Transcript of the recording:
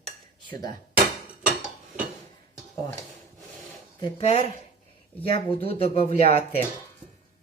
Сюди. О. Тепер я буду додавати.